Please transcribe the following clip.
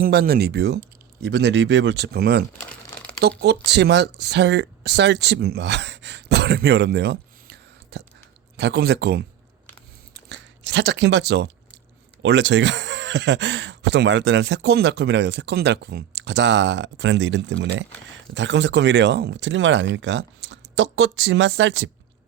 킹받는 리뷰. 이번에 리뷰해볼 제품은 떡꼬치맛 쌀칩. 아, 발음이 어렵네요. 달콤새콤. 살짝 킹받죠? 원래 저희가 보통 말할 때는 새콤달콤이라고 해요. 새콤달콤. 과자 브랜드 이름 때문에 달콤새콤이래요. 뭐 틀린 말 아니니까. 떡꼬치맛 쌀칩.